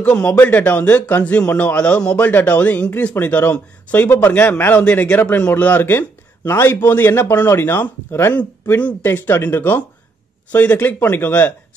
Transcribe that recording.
Mobile data வந்து consume பண்ணும், அதாவது மொபைல் டேட்டா வந்து இன்க்ரீஸ் பண்ணி தரும். ஸோ இப்போ பாருங்க, மேலே வந்து எனக்கு ஏரோப்ளேன் மோடில் தான் இருக்குது. நான் இப்போ வந்து என்ன பண்ணணும் அப்படின்னா ரன் பின் டெக்ஸ்ட் அப்படின்னு இருக்கும். ஸோ இதை கிளிக் பண்ணிக்கோங்க.